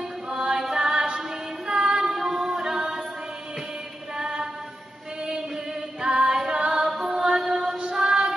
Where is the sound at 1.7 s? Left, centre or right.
Right.